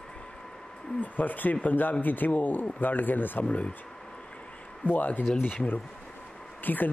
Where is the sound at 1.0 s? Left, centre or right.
Left.